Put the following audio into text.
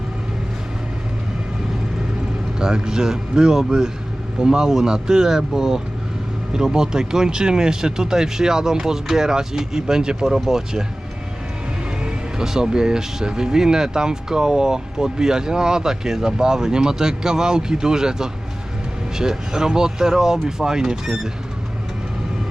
Także byłoby pomału na tyle, bo robotę kończymy. Jeszcze tutaj przyjadą pozbierać i będzie po robocie. To sobie jeszcze wywinę tam w koło, podbijać. No takie zabawy, nie ma to jak kawałki duże, to się robotę robi fajnie wtedy.